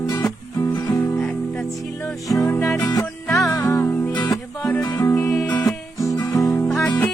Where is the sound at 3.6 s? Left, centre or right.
Left.